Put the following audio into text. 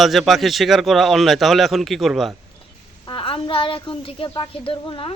যে পাখি শিকার করা অন্যায়, তাহলে এখন কি করবা? আমরা আর এখন থেকে পাখি ধরবো না।